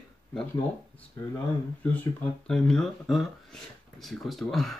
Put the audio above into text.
Maintenant, parce que là, je suis pas très bien. Hein. C'est quoi cette voix?